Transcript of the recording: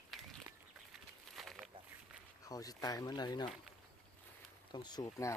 เขาสิตายหมดแล้วพี่น้อง ต้องสูบน้ำ